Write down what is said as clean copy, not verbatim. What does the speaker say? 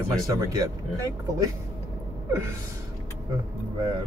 My stomach yet. Yeah. Thankfully. Oh, man.